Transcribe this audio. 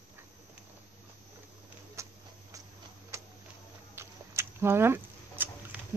Ngon lắm.